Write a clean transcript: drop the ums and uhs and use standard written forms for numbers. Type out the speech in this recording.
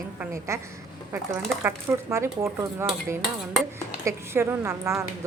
பண்ணிட்டேன். பட் வந்து cut fruits மாதிரி போட்டிருந்தோம் அப்படின்னா வந்து டெக்ஸ்சரும் நல்லா இருந்தது.